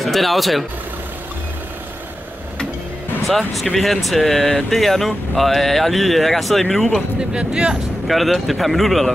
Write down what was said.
Det er en aftale. Så skal vi hen til DR nu, og jeg sidder i min Uber. Det bliver dyrt. Gør det det? Det er per minut, eller?